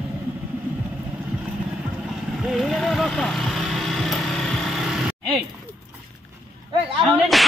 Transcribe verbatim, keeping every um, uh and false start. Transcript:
ಏಯ್.